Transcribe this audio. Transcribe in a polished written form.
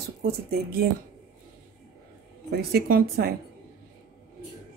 To coat it again for the second time.